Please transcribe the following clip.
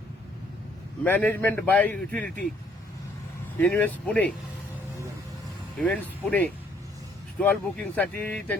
Management by Utility Invest Pune, Events Pune. Stall बुकिंगसाठी त्यांनी.